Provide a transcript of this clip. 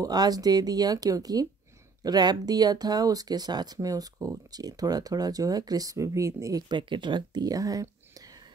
आज दे दिया क्योंकि रैप दिया था, उसके साथ में उसको थोड़ा थोड़ा जो है क्रिस्प भी एक पैकेट रख दिया है।